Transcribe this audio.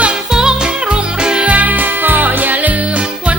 องฟุ้งรุ่งเรือง ก็อย่าลืมขวน